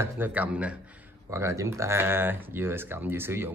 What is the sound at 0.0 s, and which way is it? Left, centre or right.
Speech, centre.